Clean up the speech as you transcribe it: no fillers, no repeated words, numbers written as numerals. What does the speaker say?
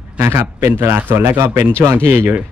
นะครับ เป็นตลาดสดและก็เป็นช่วงที่อยู่